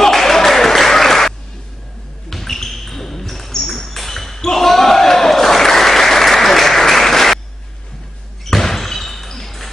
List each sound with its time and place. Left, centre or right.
0.0 s applause: centre
2.2 s a sound: centre
8.5 s basketball bounce: centre